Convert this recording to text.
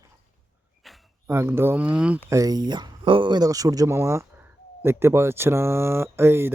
একদম। এই ওই দেখো সূর্য মামা দেখতে পাওয়া যাচ্ছে না। এই।